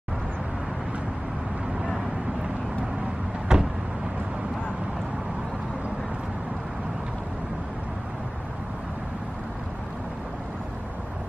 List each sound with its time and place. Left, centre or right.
3.5 s vehicle: centre